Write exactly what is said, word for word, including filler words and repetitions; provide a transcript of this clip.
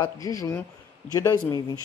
De junho de dois mil e vinte.